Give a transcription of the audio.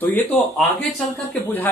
तो ये तो आगे चल करके बुझाए।